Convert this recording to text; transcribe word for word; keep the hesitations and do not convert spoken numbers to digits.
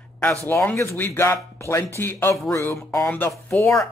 As long as we've got plenty of room on the four.